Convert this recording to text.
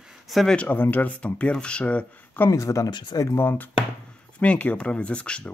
Savage Avengers, tom pierwszy, komiks wydany przez Egmont, w miękkiej oprawie ze skrzydeł.